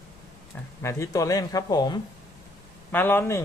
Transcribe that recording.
มาที่ตัวเล่นครับผม มารอ1